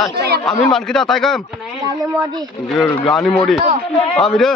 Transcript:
Amin mankíto ataikém? Gani Modi. Gani Modi. Amidé?